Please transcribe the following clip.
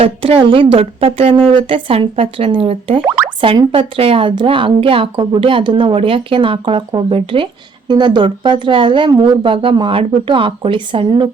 ಪತ್ರೆಯಲ್ಲಿ ದೊಡ್ಡ ಪತ್ರೆನೂ ಇರುತ್ತೆ, ಸಣ್ಣ ಪತ್ರೆನೂ ಇರುತ್ತೆ. ಸಣ್ಣ ಪತ್ರೆ ಆದರೆ ಹಂಗೆ ಹಾಕೋಬಿಡಿ, ಅದನ್ನು ಒಡೆಯೋಕ್ಕೇನು ಹಾಕೊಳಕ್ಕೆ ಹೋಗ್ಬೇಡ್ರಿ. ಇನ್ನು ದೊಡ್ಡ ಪಾತ್ರೆ ಆದರೆ ಮೂರು ಭಾಗ ಮಾಡಿಬಿಟ್ಟು ಹಾಕ್ಕೊಳ್ಳಿ. ಸಣ್ಣ.